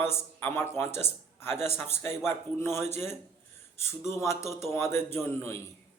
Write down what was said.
আমার 50,000 সাবস্ক্রাইবার পূর্ণ হয়েছে শুধুমাত্র তোমাদের জন্যই।